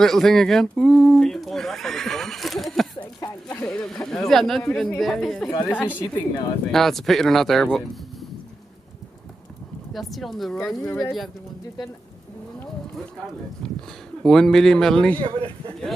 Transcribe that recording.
Little thing again. Ooh. Can you call Rafa the phone? I can't, but I don't They are not even there yet. Carles is cheating now, I think. Ah, it's a pity they're not there, but They're still on the road. We already have the one. You can, do you know? Where's Carles? 1 million, Melanie.